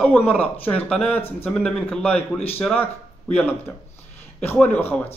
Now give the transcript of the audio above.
أول مرة تشاهد القناة نتمنى منك اللايك والاشتراك، ويلا نبدأ. إخواني وأخواتي.